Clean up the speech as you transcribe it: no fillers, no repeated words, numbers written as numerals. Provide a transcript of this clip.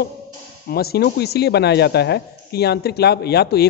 मशीनों को इसलिए बनाया जाता है कि यांत्रिक लाभ या तो एक।